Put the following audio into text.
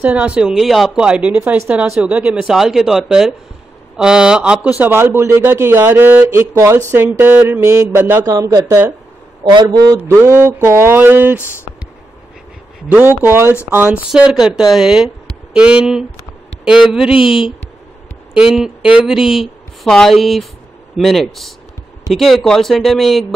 तरह से होंगे या आपको आइडेंटिफाई इस तरह से होगा कि मिसाल के तौर पर आपको सवाल बोल देगा कि यार एक कॉल सेंटर में एक बंदा काम करता है और वो दो कॉल्स आंसर करता है in every 5 minutes, ठीक है। कॉल सेंटर में एक।